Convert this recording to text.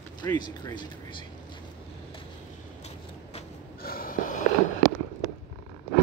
Crazy, crazy, crazy.